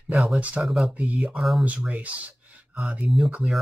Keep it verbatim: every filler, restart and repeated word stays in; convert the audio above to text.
Now let's talk about the arms race, uh, the nuclear